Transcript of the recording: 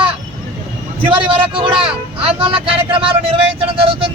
చివరి వరకు కూడా ఆందోళన కార్యక్రమాలు నిర్వహించడం జరుగుతుంది.